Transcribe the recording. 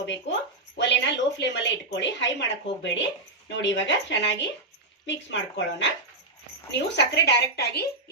ಬೇಕು. ಒಲೆನ ಲೋ ಫ್ಲೇಮಲ್ಲೇ ಇಟ್ಕೊಳ್ಳಿ, ಹೈ ಮಾಡಕ್ ಹೋಗಬೇಡಿ. ನೋಡಿ, ಇವಾಗ ಚೆನ್ನಾಗಿ ಮಿಕ್ಸ್ ಮಾಡ್ಕೊಳ್ಳೋಣ. ನೀವು ಸಕ್ಕರೆ ಡೈರೆಕ್ಟ್ ಆಗಿ.